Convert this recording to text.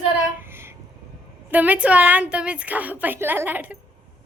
जरा. तुम्हीच वळा आणि तुम्हीच खा पहिला लाडू.